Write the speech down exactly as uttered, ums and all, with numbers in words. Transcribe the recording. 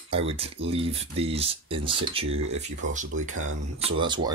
I would leave these in situ if you possibly can. So that's what I